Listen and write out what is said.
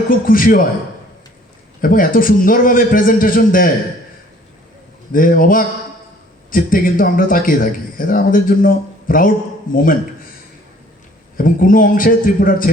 খুব খুশি হয় এবং এত সুন্দরভাবে প্রেজেন্টেশন দেয় যে অবাক চিত্তে কিন্তু আমরা তাকিয়ে থাকি। এটা আমাদের জন্য প্রাউড মোমেন্ট এবং কোনো অংশে ত্রিপুরার।